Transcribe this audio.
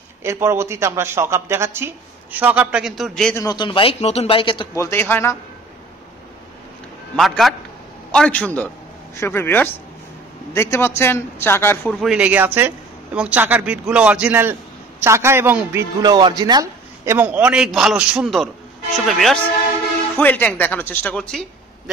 এর পরবর্তীতে আমরা শক আপ দেখাচ্ছি। শক আপটা কিন্তু যেহেতু নতুন বাইক, নতুন বাইকে তো বলতেই হয় না, মাঠঘাট অনেক সুন্দর। সুপ্রিয় ভিউয়ার্স, দেখতে পাচ্ছেন চাকার ফুরফুরি লেগে আছে এবং চাকার বিটগুলো অরিজিনাল, চাকা এবং বিটগুলো অরিজিনাল এবং অনেক ভালো সুন্দর। সুপ্রিয় viewers, fuel tank দেখানোর চেষ্টা করছি।